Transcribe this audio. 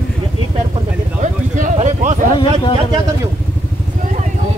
एक पैर ऊपर करके। अरे बॉस यार क्या कर रहे हो?